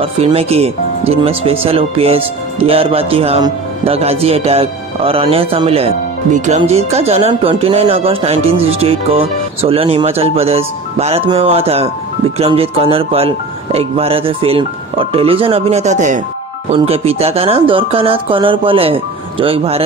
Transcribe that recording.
और फिल्में की, जिनमें special OPS, DR बाती हम, the Ghazi attack और अन्य शामिल है। विक्रमजीत का जन्म 29 अगस्त 1968 को सोलन, हिमाचल प्रदेश, भारत में हुआ था। विक्रमजीत कंवरपाल एक भारतीय फिल्म और टेलीविजन अभिनेता थे। उनके पिता का नाम द्वारकानाथ कंवरपाल है, जो एक भारत।